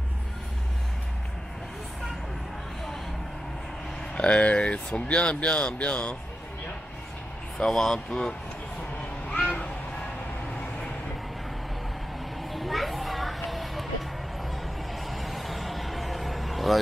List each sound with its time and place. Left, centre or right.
4.1 s speech: left
7.5 s speech: centre
9.3 s cat: left
12.4 s children playing: centre
14.5 s a sound: centre